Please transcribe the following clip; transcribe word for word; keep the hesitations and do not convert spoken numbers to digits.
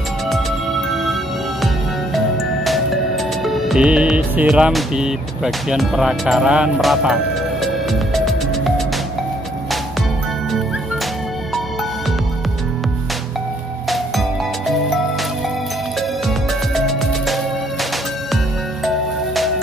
Disiram di bagian perakaran merata.